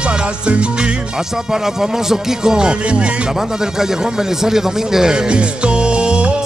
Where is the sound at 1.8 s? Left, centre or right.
Centre.